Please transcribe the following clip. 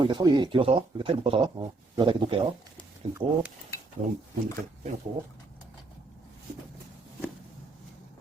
이게 선이 길어서 이렇게 타일 묶어서 여기다 이렇게 놓을게요. 이렇게 놓고, 이런 이렇게 빼놓고.